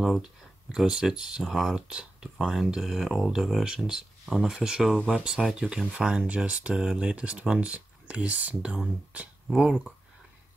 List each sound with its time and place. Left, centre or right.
0.0 s speech: centre